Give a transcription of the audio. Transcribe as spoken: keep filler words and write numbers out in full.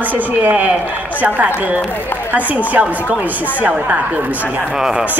谢谢萧大哥，他姓萧，不是讲伊是萧的大哥，不是啊。